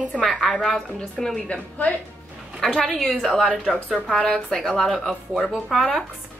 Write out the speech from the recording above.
To my eyebrows, I'm just gonna leave them put. I'm trying to use a lot of drugstore products, like a lot of affordable products.